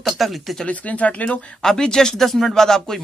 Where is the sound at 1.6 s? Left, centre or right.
Centre.